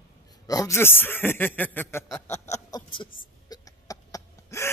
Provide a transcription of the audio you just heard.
I'm just saying.